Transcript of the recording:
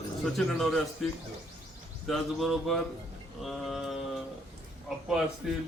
सचिन रणवरे असतील, त्याचबरोबर आप्पा असतील.